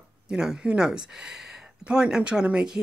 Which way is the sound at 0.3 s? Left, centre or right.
Centre.